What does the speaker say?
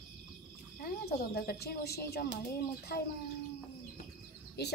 À, cho tổng cái chi lô xí cho mà đi một thay mà.